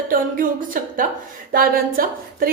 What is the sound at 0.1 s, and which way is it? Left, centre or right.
A woman's voice, right.